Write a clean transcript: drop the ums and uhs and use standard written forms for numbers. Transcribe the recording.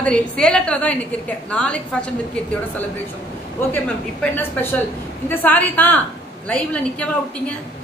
மாதிரி சேலத்துல தான் இன்னைக்கு இருக்கேன். நாளைக்கு fashion with கீர்த்தியோட celebration. Okay ma'am, இப்போ என்ன ஸ்பெஷல்? இந்த சாரி தான் லைவ்ல நிக்கவா விட்டீங்க.